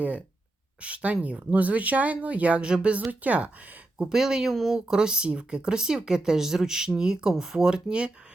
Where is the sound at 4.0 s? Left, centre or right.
Centre.